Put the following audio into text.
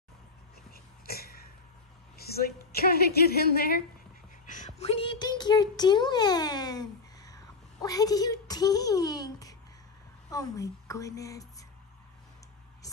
She's like trying to get in there. What do you think you're doing? What do you think? Oh my goodness.